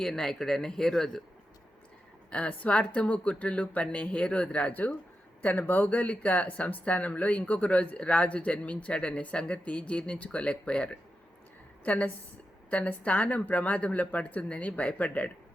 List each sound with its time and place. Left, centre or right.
0.0 s speech: centre
2.3 s speech: left
11.8 s a woman's voice: left